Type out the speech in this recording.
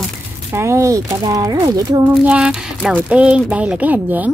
Đây, ta-da, rất là dễ thương luôn nha. Đầu tiên đây là cái hình dáng.